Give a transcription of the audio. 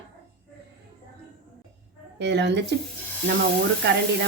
இதில் வந்துச்சு நம்ம ஒரு கரண்டி தான்.